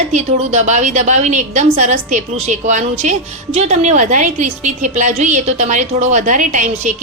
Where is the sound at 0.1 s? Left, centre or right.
Right.